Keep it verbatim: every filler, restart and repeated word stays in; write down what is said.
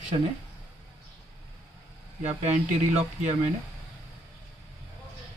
Option है। यहाँ पे एंटी रीलॉक किया मैंने।